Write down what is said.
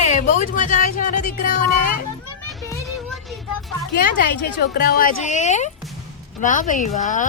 બહુ જ મજા આવે છે મારા દીકરાઓને. ક્યાં જાય છે છોકરાઓ આજે? વાહ ભાઈ વાહ.